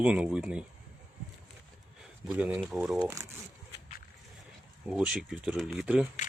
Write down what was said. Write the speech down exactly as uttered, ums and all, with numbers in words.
Колоновидний. Бур'яни не повирвав. Горщик півтори літри.